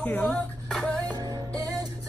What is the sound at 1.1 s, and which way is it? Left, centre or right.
Music, right.